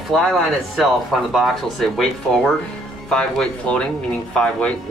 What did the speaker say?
Flyline itself on the box will say weight forward, 5 weight floating, meaning 5 weight.